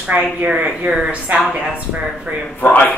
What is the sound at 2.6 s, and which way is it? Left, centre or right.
Speech, left.